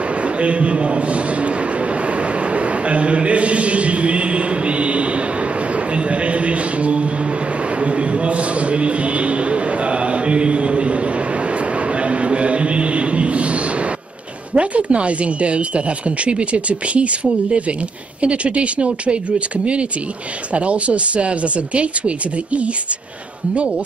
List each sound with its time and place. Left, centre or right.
0.2 s a man's voice: right
2.5 s a man's voice: right
12.0 s a sound: right
14.5 s a man's voice: right